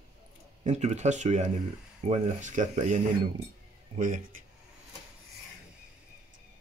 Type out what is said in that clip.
انتوا بتحسوا يعني وين الحسكات بقيانين وهيك.